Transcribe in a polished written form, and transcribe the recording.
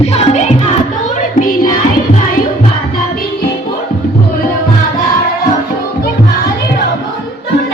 সবে আতর বিলাই বায়ু বাতাবি লেবুর ফুল মাদার অশোক ভাল রবন্ত।